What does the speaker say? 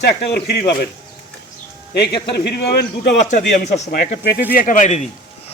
একটা করে ফ্রি পাবেন, এই ক্ষেত্রে ফ্রি পাবেন। দুটো বাচ্চা দিই আমি সবসময়, একটা পেটে দিই একটা বাইরে দিই।